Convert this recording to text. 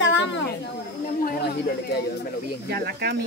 Vamos. No, a Gilo le queda yo, me lo vi. Ya la cami.